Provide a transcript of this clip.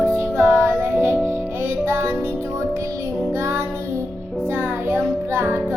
शिवालये एतानि ज्योतिर्लिङ्गानि सायं प्रातः।